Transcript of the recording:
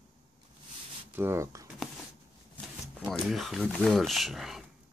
Так, поехали дальше.